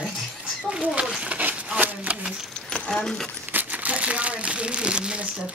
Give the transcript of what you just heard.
Towards RMPs. Deputy RMP, who's a minister.